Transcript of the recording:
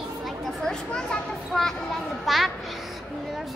Like the first one's at the front and then the back, and then there's